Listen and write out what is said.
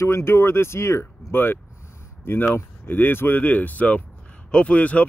To endure this year, but you know, it is what it is. So hopefully this helps.